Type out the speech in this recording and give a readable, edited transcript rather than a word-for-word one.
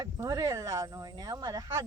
ભરેલા નો હોય ને અમારે.